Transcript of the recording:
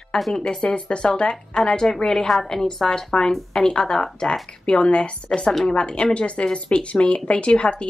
I think this is the sole deck, and I don't really have any desire to find any other deck beyond this. There's something about the images that just speak to me. They do have the